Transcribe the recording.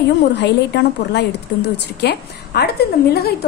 ஒரு ஹைலைட்டான பொருளாக எடுத்துகிட்டு வந்து வச்சுருக்கேன். அடுத்து இந்த மிளகாய்.